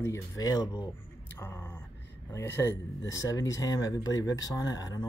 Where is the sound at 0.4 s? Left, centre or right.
Left.